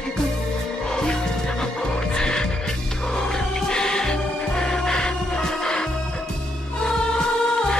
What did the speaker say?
Perdonami.